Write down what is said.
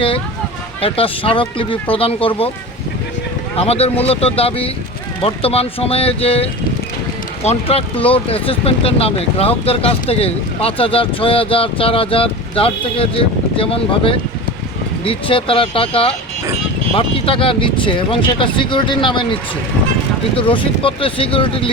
একটা স্মারকলিপি প্রদান করব। আমাদের মূলত দাবি, বর্তমান সময়ে যে কন্ট্রাক্ট লোড অ্যাসেসমেন্টের নামে গ্রাহকদের কাছ থেকে 5,000, 6,000, 4,000, যার থেকে যে যেমনভাবে দিচ্ছে, তারা টাকা বাড়তি টাকা নিচ্ছে এবং সেটা সিকিউরিটির নামে নিচ্ছে, কিন্তু রসিদপত্রে সিকিউরিটি।